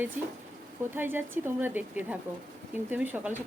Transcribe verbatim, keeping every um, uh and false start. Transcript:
কোথায় যাচ্ছি তোমরা দেখতে থাকো, কিন্তু আমি সকাল।